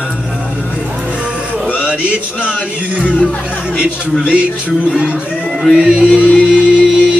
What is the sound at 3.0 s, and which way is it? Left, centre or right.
Speech, left.